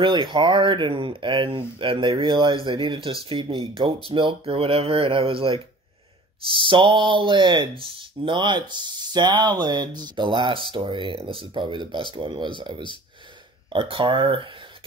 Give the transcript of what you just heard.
Really hard, and they realized they needed to feed me goat's milk or whatever, and I was like, solids, not salads. The last story, and this is probably the best one, was our car